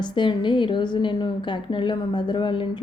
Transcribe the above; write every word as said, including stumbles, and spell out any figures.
నమస్తే అండి. ఈరోజు నేను కాకినాడలో మా మదర్ వాళ్ళ ఇంట్లో.